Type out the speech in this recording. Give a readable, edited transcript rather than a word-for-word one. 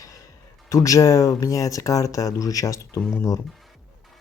Тут же міняється карта дуже часто, тому норм.